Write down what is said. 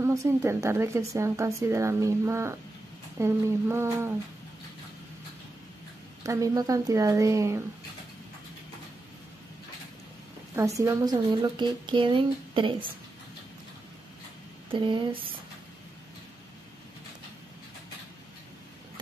Vamos a intentar de que sean casi de la misma cantidad de... Así vamos a unir lo que queden 3. 3.